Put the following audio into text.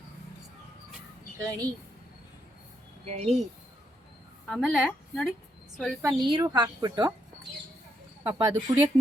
ಗಣಿ ಗಣಿ. ಆಮೇಲೆ ನೋಡಿ, ಸ್ವಲ್ಪ ನೀರು ಹಾಕ್ಬಿಟ್ಟು, ಪಾಪ ಅದು ಕುಡಿಯಕ್ಕೆ.